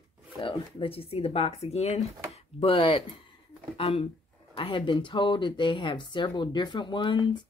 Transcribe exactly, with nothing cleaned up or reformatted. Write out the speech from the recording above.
So let you see the box again. But um, I have been told that they have several different ones.